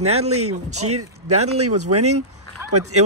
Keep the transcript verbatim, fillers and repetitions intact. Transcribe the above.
Natalie cheated. Natalie was winning, but it